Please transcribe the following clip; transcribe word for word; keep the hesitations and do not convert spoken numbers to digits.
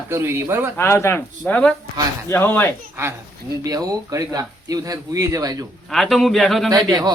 કરું એ બરોબર. હા તાણ બરાબર. હા હા. બેહો ભાઈ. હા હા, હું બેહું ઘડીક, એવું થાય તો હુઈએ જવાય જો. હા તો હું બેઠો, તમે તમે બેહો.